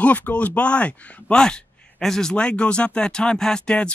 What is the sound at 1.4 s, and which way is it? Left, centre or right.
Speech, centre.